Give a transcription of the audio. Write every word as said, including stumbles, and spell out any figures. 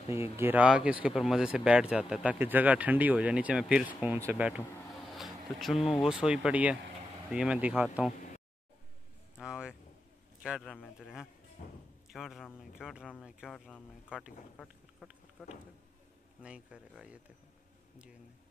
तो ये गिरा के इसके ऊपर मज़े से बैठ जाता है ताकि जगह ठंडी हो जाए नीचे, मैं फिर सुकून से बैठूँ। तो चुन्नू वो सोई पड़ी है, तो ये मैं दिखाता हूँ। हाँ ओए क्या ड्रामे है तेरे, हैं क्या ड्रामे, क्या ड्रामे, क्या ड्रामे, काट कर कट कर कट कर कट कर, नहीं करेगा ये देखो ये नहीं।